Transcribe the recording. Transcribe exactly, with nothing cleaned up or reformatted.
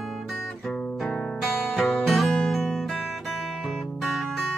(no speech)